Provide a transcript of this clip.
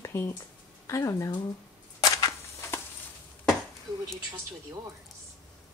Paint. I don't know. Who would you trust with yours?